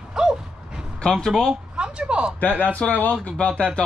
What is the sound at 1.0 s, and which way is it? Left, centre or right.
Speech, centre.